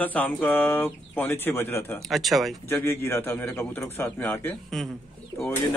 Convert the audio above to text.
शाम का 5:45 बज रहा था। अच्छा भाई। जब ये गिरा था मेरे कबूतरों के साथ में आके, तो ये।